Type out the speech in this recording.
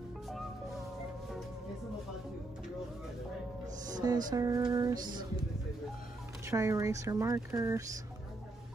Scissors, dry eraser markers.